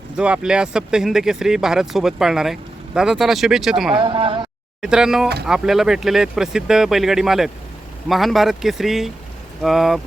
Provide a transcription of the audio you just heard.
जो आपल्या सप्तहिंद केसरी भारतसोबत पाळणार आहे. दादा, चला, शुभेच्छा तुम्हाला. मित्रांनो, आपल्याला भेटलेले आहेत प्रसिद्ध बैलगाडी मालक, महान भारत केसरी.